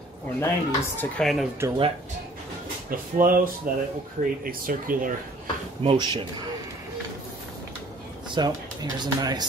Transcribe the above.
or 90s to kind of direct the flow so that it will create a circular motion. So here's a nice